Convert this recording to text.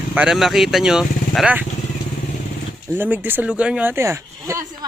Para makita nyo, tara! Ang lamig din sa lugar nyo, ate, ah.